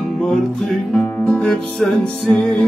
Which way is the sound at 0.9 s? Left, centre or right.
Centre.